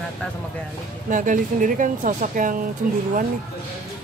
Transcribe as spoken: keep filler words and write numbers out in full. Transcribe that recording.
Nata sama Gali. Nah, Gali sendiri kan sosok yang cemburuan nih.